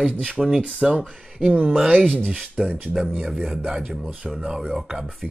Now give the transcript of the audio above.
desconexão e mais distante da minha verdade emocional eu acabo ficando.